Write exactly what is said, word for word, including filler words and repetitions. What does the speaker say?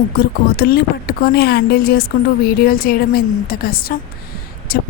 ముగ్గురు కోతుల్ని పట్టుకొని హ్యాండిల్ చేసుకుంటూ వీడియోలు చేయడం ఎంత కష్టం. చెప్ప.